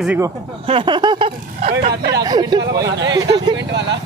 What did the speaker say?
किसी को। कोई बात नहीं, डॉक्यूमेंट वाला बना दे, डॉक्यूमेंट वाला।